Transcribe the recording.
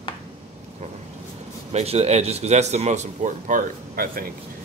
Make sure the edges, because that's the most important part, I think.